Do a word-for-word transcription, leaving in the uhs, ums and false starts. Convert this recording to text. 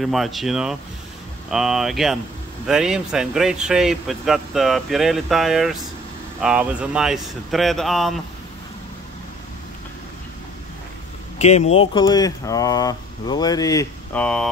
Much, you know. Uh, again, the rims are in great shape. It's got uh, Pirelli tires uh, with a nice tread on. Came locally. Uh, the lady uh,